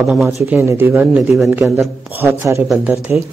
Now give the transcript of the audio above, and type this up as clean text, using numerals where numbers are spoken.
अब हम आ चुके हैं निधिवन। निधिवन के अंदर बहुत सारे बंदर थे।